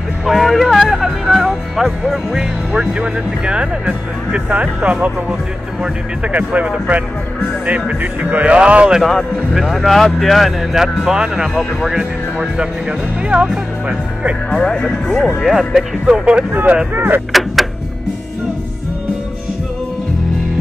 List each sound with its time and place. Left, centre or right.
0.2 s music: centre
2.7 s speech: right
8.0 s speech: right
9.0 s speech: centre
13.3 s speech: right
14.5 s speech: left
15.4 s speech: centre
16.1 s speech: centre
16.9 s speech: right
17.3 s a sound: centre